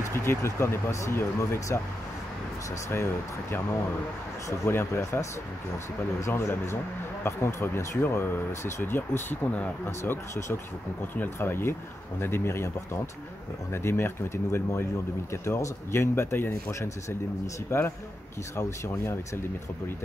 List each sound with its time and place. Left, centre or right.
0.1 s speech: left
4.6 s speech: left
6.2 s speech: left
13.8 s speech: left